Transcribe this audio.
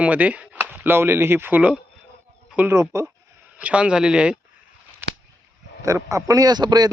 मध्ये लावलेली ही फुलरोपं छान झालेली आहेत. तर आपणही असा प्रयत्न.